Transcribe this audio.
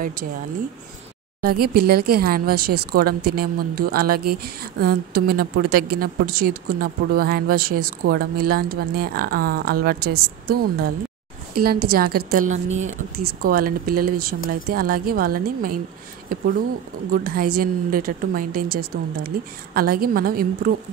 చేయాలి. అలాగే పిల్లలకి హ్యాండ్ వాష్ చేసుకోవడం తినే ముందు, అలాగే తుమ్మినప్పుడు, దగ్గినప్పుడు, చీదుకున్నప్పుడు హ్యాండ్ వాష్ చేసుకోవడం, ఇలాంటివన్నీ అలవాటు చేస్తూ ఉండాలి. ఇలాంటి జాగ్రత్తలన్నీ తీసుకోవాలండి పిల్లల విషయంలో అయితే. అలాగే వాళ్ళని ఎప్పుడూ గుడ్ హైజీన్ ఉండేటట్టు మెయింటైన్ చేస్తూ ఉండాలి. అలాగే మనం ఇంప్రూవ్.